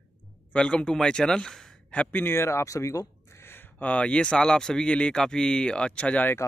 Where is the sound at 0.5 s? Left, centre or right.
Centre.